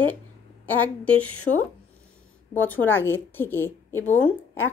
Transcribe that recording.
100-150 বছর আগের থেকে এবং।